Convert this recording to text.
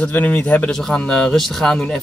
Dat we nu niet hebben, dus we gaan rustig aan doen.